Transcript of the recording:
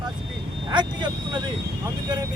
Act చెప్తున్నది. అందుకనే.